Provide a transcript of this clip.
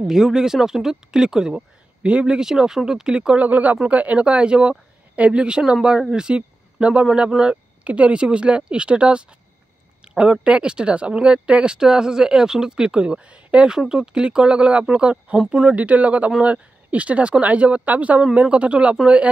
View application অপশ্যনটোত click কৰি দিব। View application অপশ্যনটোত click কৰাৰ লগে লগে আপোনালোকে এনেকুৱা আহি যাব, application number, receipt number, মানে আপোনাৰ কেতিয়া ৰিচিভ হৈছিলে, ষ্টেটাছ আৰু ট্ৰেক ষ্টেটাছ। আপোনালোকে ট্ৰেক ষ্টেটাছ আছে, এই অপশ্যনটোত ক্লিক কৰি দিব। এই অপশ্যনটোত ক্লিক কৰাৰ লগে লগে আপোনালোকৰ সম্পূৰ্ণ ডিটেইল লগত আপোনাৰ ষ্টেটাছখন আহি যাব। তাৰপিছত আমাৰ মেইন কথাটো হ'ল আপোনাৰ।